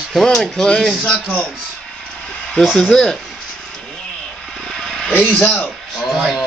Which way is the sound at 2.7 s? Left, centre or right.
Centre.